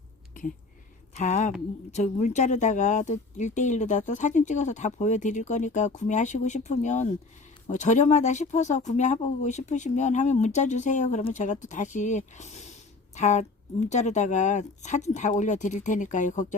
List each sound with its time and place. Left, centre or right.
1.1 s speech: left